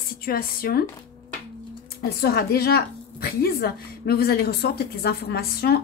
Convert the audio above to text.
Situation, elle sera déjà prise, mais vous allez recevoir peut-être les informations